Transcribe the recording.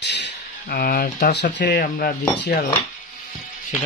আর তার সাথে আমরা দিচ্ছি আরও, সেটা।